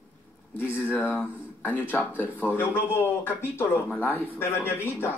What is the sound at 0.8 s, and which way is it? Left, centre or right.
Speech, left.